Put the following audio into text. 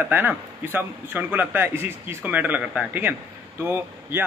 है ना, ये सब स्टूडेंट को लगता है इसी चीज़ को मैटर करता है, ठीक है। तो ये।